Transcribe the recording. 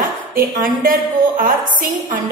They undergo or sing under.